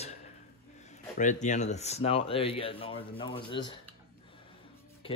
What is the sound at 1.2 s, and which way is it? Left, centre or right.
Speech, centre.